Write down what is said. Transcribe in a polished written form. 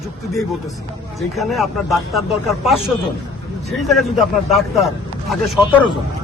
যুক্তি দিয়েই বলতেছি, যেখানে আপনার ডাক্তার দরকার 500 জন, সেই জায়গায় যদি আপনার ডাক্তার থাকে 17 জন।